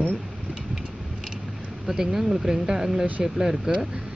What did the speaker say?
பார்த்திங்கன்னா உங்களுக்கு ரெக்டாங்குலர் ஷேப்பில் இருக்குது.